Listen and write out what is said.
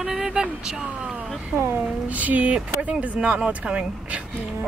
On an adventure. Oh. She, poor thing, does not know what's coming. Yeah.